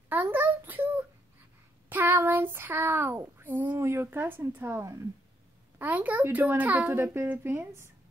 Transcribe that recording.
I go to Talon's house. Oh, your cousin town. I go You don't want to go to the Philippines?